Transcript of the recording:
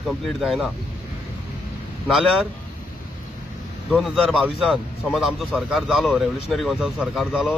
Complete जायना. नाल्यार 2022 समज आमचो सरकार जालो, रेव्होल्युशनरी गोवन्साचो सरकार जालो.